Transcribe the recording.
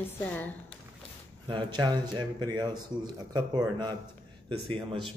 Now I challenge everybody else who's a couple or not to see how much